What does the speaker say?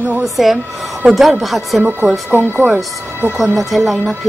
Nieħu sehem u darba ħadt sehem ukoll f'konkors u konna tellajna.